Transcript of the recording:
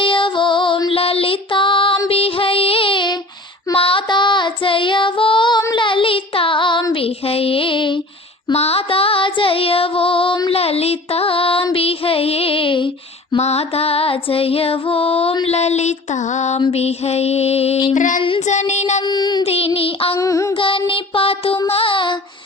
ஓம் லலிதாம்பிகையே, மாதா ஜெய ஓம் லலிதாம்பிகையே, மாதா ஜெய ஓம் லலிதாம்பிகையே, மாதா ஜெய ஓம் லலிதாம்பிகையே. ரஞ்சனி நந்தினி அங்கனி பதும.